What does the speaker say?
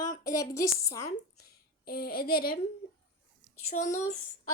Edebilirsem ederim. Şu an.